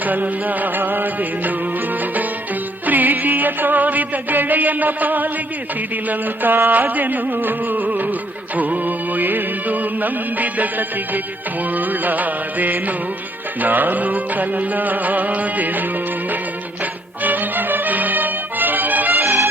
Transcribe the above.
ಕಲ್ಲಾದೆನು. ಪ್ರೀತಿಯ ತೋರಿದ ಗೆಳೆಯನ ಪಾಲಿಗೆ ಸಿಡಿಲಂತಾದೆನು. ಹೂವು ಎಂದು ನಂಬಿದ ಸತಿಗೆ ಮುಳ್ಳಾದೆನು, ನಾನು ಕಲ್ಲಾದೆನು.